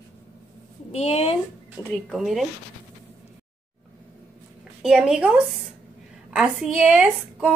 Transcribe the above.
Bien rico, miren. Y amigos, así es.